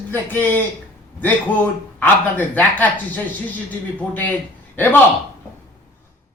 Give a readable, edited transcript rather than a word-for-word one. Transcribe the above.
থেকে দেখুন, আপনাদের দেখাচ্ছি সেই সিসিটিভি ফুটেজ এবং।